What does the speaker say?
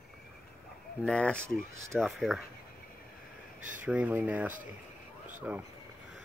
Nasty stuff here. Extremely nasty. So.